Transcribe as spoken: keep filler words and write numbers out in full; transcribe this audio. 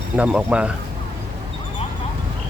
นำออกมา